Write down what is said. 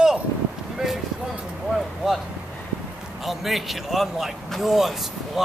Oh, you may be sprung from royal blood. I'll make it on like Noah's flood.